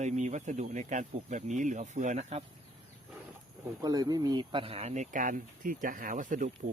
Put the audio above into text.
มีวัสดุในการปลูกแบบนี้เหลือเฟือนะครับ ผมก็เลยไม่มีปัญหาในการที่จะหาวัสดุปลูก